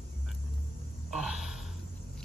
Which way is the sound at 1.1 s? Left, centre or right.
Centre.